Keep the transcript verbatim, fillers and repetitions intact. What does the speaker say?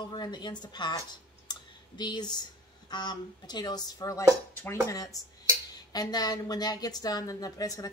Over in the Instapot these um, potatoes for like twenty minutes, and then when that gets done, then the, it's gonna